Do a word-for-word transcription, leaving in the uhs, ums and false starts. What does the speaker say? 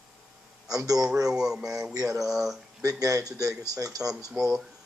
I'm doing real well, man. We had a uh, big game today against Saint Thomas More.